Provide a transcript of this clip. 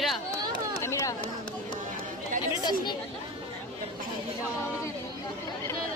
Amira. Amira. Amira tak sini. Alhamdulillah.